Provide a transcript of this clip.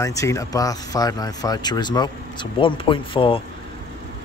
19 Abarth 595 Turismo. It's a 1.4.